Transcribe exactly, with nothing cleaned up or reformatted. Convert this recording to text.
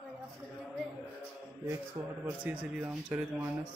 एक सौ आठ वर्षीय श्री रामचरितमानस।